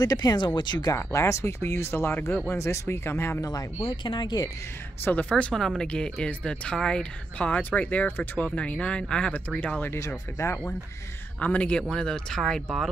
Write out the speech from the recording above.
It depends on what you got. Last week we used a lot of good ones. This week I'm having to like, what can I get? So the first one I'm gonna get is the Tide Pods right there for $12.99. I have a $3 digital for that one. I'm gonna get one of the Tide bottles.